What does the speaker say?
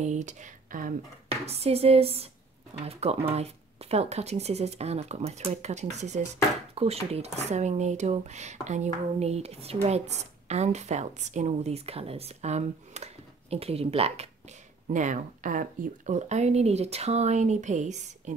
Need scissors. I've got my felt cutting scissors and I've got my thread cutting scissors. Of course you'll need a sewing needle, and you will need threads and felts in all these colours, including black. Now, you will only need a tiny piece in